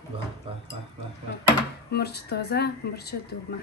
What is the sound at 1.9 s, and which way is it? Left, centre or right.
A woman's voice, left.